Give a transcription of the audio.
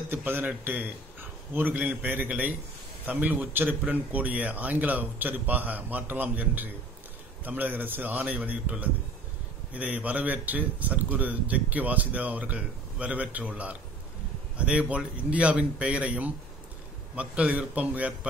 18 ஊர்களின் பெயர்களை தமிழ் உச்சரிப்புடன் கூடிய ஆங்கில உச்சரிப்பாக மாற்றலாம் என்று தமிழக அரசு ஆணை வெளியிட்டுள்ளது. இதை வரவேற்று சத்குரு ஜக்கி வாசுதேவ் அவர்கள் வரவேற்றுள்ளார். அதேபோல் இந்தியாவின் பெயரையும் மக்கள் விருப்பம் ஏற்ப.